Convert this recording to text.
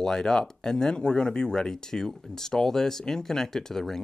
Light up. And then we're going to be ready to install this and connect it to the Ring